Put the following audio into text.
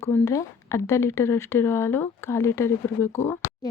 ಅಂದರೆ ಅರ್ಧ ಲೀಟರಷ್ಟಿರೋ ಹಾಲು ಕಾಲು ಲೀಟರಿಗೆ ಬರಬೇಕು.